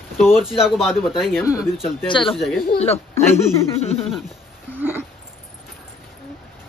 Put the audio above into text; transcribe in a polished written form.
तो और चीज आपको बाद में बताएंगे हम, अभी तो चलते हैं दूसरी जगह। लो।